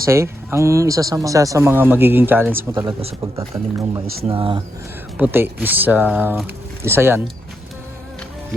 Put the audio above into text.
Kasi ang isa sa mga magiging challenge mo talaga sa pagtatanim ng mais na puti is isa yan.